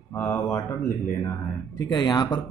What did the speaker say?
Water लिख लेना है, ठीक है। यहाँ पर।